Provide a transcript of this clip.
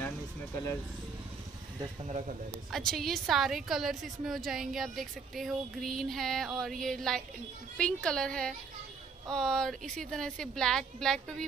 Ma'am इसमें colours 10-15 colour है। अच्छा, ये सारे कलर्स इसमें हो जाएंगे। आप देख सकते हो ग्रीन है और ये light pink colour है और इसी तरह से ब्लैक पे भी।